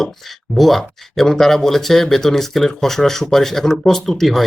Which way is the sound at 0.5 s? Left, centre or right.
Centre.